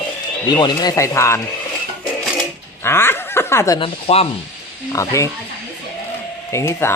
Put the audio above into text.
รีโมทนี้ไม่ได้ใส่ถ่าน ตอนนั้นคว่ำเพลง ที่